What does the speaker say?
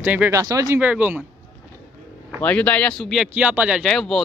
Tem envergação ou desenvergou, mano? Vou ajudar ele a subir aqui, rapaziada. Já eu volto.